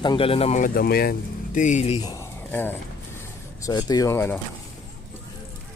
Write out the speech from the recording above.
Tanggalan ng mga damo yan. Daily. Ayan. So ito yung ano.